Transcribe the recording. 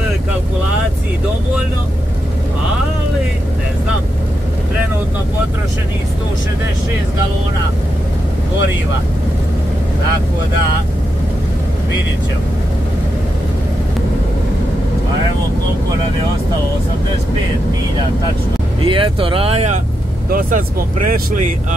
Kalkulaciji dovoljno, ali ne znam, trenutno potrošenih 166 galona goriva, tako da vidit ćemo. Pa evo koliko nam je ostalo, 85 milja tačno. I eto raja, do sad smo prešli.